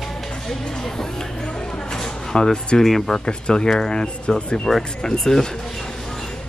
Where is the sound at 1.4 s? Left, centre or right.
Left.